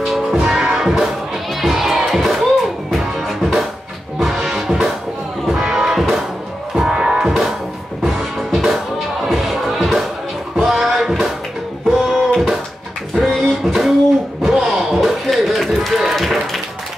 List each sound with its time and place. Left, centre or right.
0.0 s music: centre
4.2 s music: centre